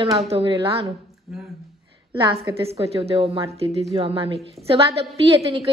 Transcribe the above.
La autogrill la anul? Da. Las că te scot eu de o martie, de ziua mamei. Să vadă prietenii că